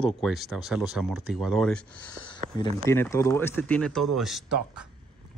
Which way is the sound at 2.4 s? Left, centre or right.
Right.